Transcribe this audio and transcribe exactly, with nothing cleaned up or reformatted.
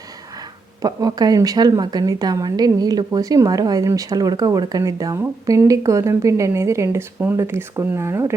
ఒక ఐదు నిమిషాలు మగ్గనిద్దామండి. నీళ్లు పోసి మరో ఐదు నిమిషాలు ఉడక ఉడకనిద్దాము. పిండి గోధుమ పిండి అనేది రెండు స్పూన్లు తీసుకున్నాను.